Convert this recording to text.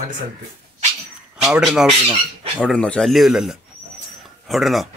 അവിടെ ഇരുന്നോ, അവിടെ ഇരുന്നോ, അവിടെ ഇരുന്നോ, ശല്യമില്ലല്ലോ, അവിടെ ഇരുന്നോ.